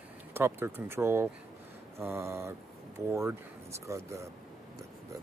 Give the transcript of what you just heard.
Copter control board. It's got the